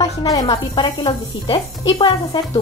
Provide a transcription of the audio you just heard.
Página de Mappy para que los visites y puedas hacer tu